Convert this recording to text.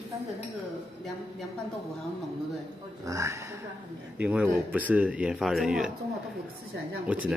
一般的那个凉拌豆腐还要浓，对不对？哎，因为我不是研发人员，中华豆腐吃起来像我只能。